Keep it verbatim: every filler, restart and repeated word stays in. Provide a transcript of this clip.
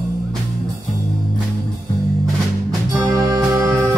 (no speech)